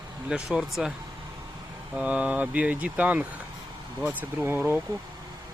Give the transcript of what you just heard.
Для шорца BYD Tang 22 року.